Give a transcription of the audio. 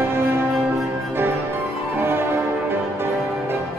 (no speech)